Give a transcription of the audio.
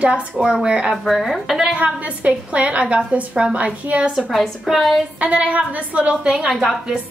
Desk or wherever. And then I have this fake plant. I got this from IKEA, surprise, surprise. And then I have this little thing. I got this